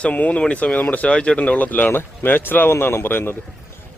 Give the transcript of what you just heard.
3 മണി സമയം നമ്മുടെ ഷായി ചേട്ടന്റെ വെള്ളത്തിലാണ്. മേച്രാവെന്നാണ് പറയുന്നത്.